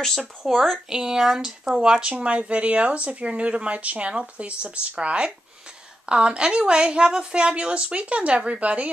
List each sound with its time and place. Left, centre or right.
0.5 s speech: centre
0.8 s speech: centre; by 8.9 s right